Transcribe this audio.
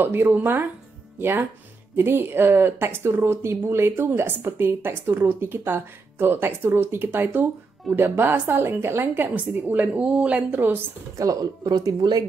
Di rumah ya, jadi tekstur roti bule itu nggak seperti tekstur roti kita. Kalau tekstur roti kita itu udah basah, lengket-lengket, mesti diulen-ulen terus. Kalau roti bule.